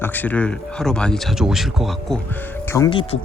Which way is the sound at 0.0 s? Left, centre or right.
Centre.